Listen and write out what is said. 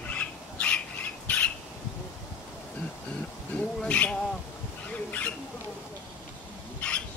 Dvouletá.